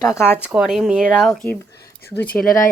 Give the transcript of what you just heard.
কাজ করে, মেয়েরাও কি শুধু ছেলেরাই।